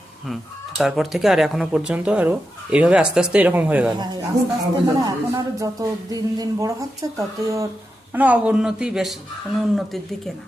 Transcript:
হুম। তারপর থেকে আর এখনো পর্যন্ত আরো এইভাবে আস্তে আস্তে এরকম হয়ে গেল। হ্যাঁ, আস্তে আস্তে মানে এখন আরো যত দিন দিন বড় হচ্ছে ততই ওর মানে অবনতি বেশি, কোনো উন্নতির দিকে না।